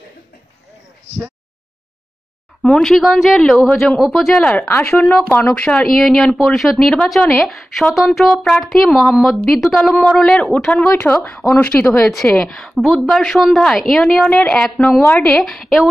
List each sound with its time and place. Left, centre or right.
2.6 s speech: centre
4.3 s a woman's voice: centre
4.6 s speech: left
5.9 s a woman's voice: centre
9.8 s a woman's voice: centre
10.9 s speech: left
12.1 s a woman's voice: centre
14.8 s speech: left
15.2 s speech: centre